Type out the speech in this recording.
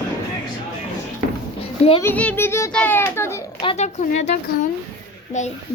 লেভিজের ভিডিওটা এতক্ষণ ভাই।